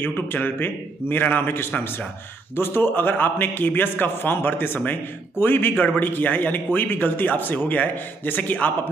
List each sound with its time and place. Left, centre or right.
0.0 s a man's voice: left